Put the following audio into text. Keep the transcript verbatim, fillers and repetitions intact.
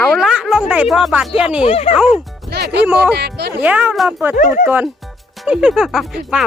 เอาละลงได้บ่บาทเดียวนี่ เอา พี่โม เดี๋ยวรอเปิดตูดก่อน ฟ้า